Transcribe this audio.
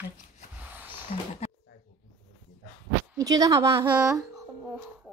你觉得好不好喝？好不好？